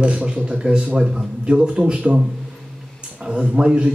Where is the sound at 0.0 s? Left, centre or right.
Centre.